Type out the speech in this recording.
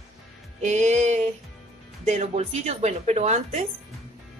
De los bolsillos. Bueno, pero antes